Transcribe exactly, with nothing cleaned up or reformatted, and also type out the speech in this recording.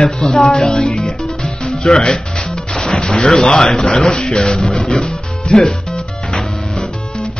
Have fun with dying again. It's alright. Your lives, I don't share them with you.